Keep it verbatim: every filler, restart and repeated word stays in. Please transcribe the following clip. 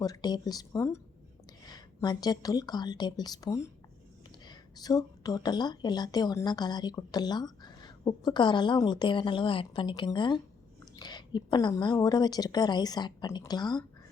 ஒரு table spoon, மஞ்சத்தூள் கால் table spoon. So டோட்டலாக எல்லாத்தையும் ஒன்றா கலரி கொடுத்துடலாம். உப்பு காரம்லாம் உங்களுக்கு தேவையான அளவு ஆட் பண்ணிக்கோங்க. இப்போ நம்ம ஊற வச்சுருக்க ரைஸ் ஆட் பண்ணிக்கலாம்.